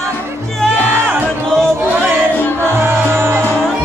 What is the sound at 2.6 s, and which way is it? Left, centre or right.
Music, right.